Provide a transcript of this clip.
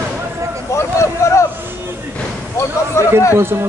Second personal.